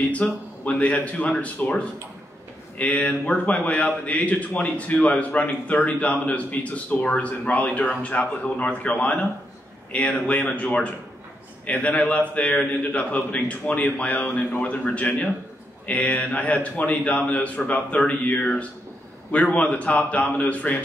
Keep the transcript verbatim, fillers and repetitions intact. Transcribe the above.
Pizza when they had two hundred stores, and worked my way up. At the age of twenty-two, I was running thirty Domino's Pizza stores in Raleigh, Durham, Chapel Hill, North Carolina, and Atlanta, Georgia. And then I left there and ended up opening twenty of my own in Northern Virginia. And I had twenty Domino's for about thirty years. We were one of the top Domino's franchises.